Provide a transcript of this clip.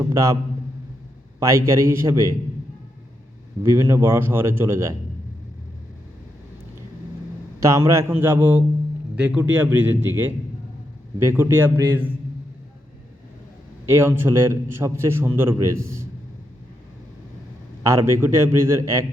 ডাব পাইকারি হিসেবে বিভিন্ন বড় শহরে চলে যায়। তা আমরা এখন যাব বেকুটিয়া ব্রিজের দিকে। বেকুটিয়া ব্রিজ এই অঞ্চলের সবচেয়ে সুন্দর ব্রিজ। আর বেকুটিয়া ব্রিজের এক